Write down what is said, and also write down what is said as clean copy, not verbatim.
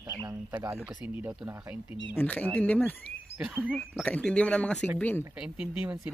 Ng Tagalog kasi hindi daw to nakakaintindi ng Eh, nakaintindi man. Nakaintindi man ang mga sigbin. Nakaintindi man sila.